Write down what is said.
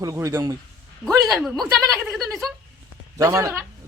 ঘড়ি দেং মুই। ঘড়ি যাই মুই, মোক জামা নাগে দেখে তো নিছুং। জামা।